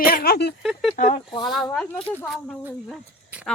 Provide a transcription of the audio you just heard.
এখন আমার কলা বাজনা তো জাল দেবো এইবার।